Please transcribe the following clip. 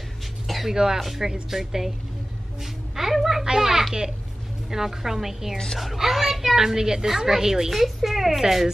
We go out for his birthday. I want that. I like it. And I'll curl my hair. So do I. I'm gonna get this for Haley. It says,